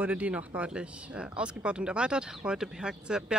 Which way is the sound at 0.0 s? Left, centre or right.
Right.